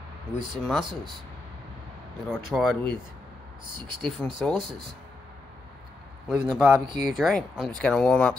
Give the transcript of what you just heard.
With some mussels that I tried with 6 different sauces. Living the barbecue dream. I'm just going to warm up